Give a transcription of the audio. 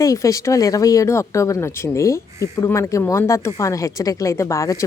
ఈ ఫెస్టివల్ 27 అక్టోబర్న వచ్చింది. ఇప్పుడు మనకి మోందా తుఫాను హెచ్చరికలు అయితే బాగా.